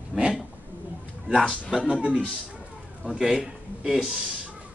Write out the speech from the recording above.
Amen? Last but not the least, okay, is